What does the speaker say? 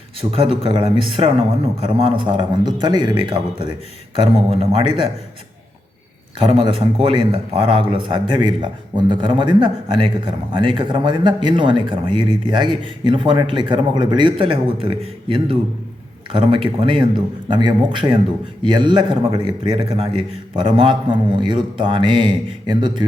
ಸುಖ ದುಃಖಗಳ ಮಿಶ್ರಣವನ್ನು ಕರ್ಮಾನುಸಾರ ಹೊಂದುತ್ತಲೇ ಇರಬೇಕಾಗುತ್ತದೆ. ಕರ್ಮವನ್ನು ಮಾಡಿದ ಕರ್ಮದ ಸಂಕೋಲೆಯಿಂದ ಪಾರಾಗಲು ಸಾಧ್ಯವೇ ಇಲ್ಲ. ಒಂದು ಕರ್ಮದಿಂದ ಅನೇಕ ಕರ್ಮ, ಅನೇಕ ಕರ್ಮದಿಂದ ಇನ್ನೂ ಅನೇಕ ಕರ್ಮ, ಈ ರೀತಿಯಾಗಿ ಇನ್ಫಿನಿಟ್ಲಿ ಕರ್ಮಗಳು ಬೆಳೆಯುತ್ತಲೇ ಹೋಗುತ್ತವೆ ಎಂದು ಕರ್ಮಕ್ಕೆ ಕೊನೆಯೆಂದು, ನಮಗೆ ಮೋಕ್ಷ ಎಂದು, ಎಲ್ಲ ಕರ್ಮಗಳಿಗೆ ಪ್ರೇರಕನಾಗಿ ಪರಮಾತ್ಮನು ಇರುತ್ತಾನೆ ಎಂದು.